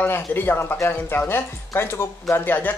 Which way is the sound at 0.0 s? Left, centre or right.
Left.